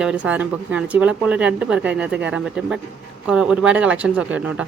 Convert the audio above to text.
ഒരു സാധനം പൊക്കി കാണിച്ച് ഇവളെപ്പോലെ രണ്ട് പേർക്ക് അതിനകത്ത് കയറാൻ പറ്റും. ബട്ട് ഒരുപാട് കളക്ഷൻസ് ഒക്കെ ഉണ്ട് കേട്ടോ.